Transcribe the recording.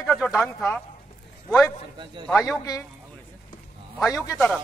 का जो ढंग था वो एक भाइयों की तरह।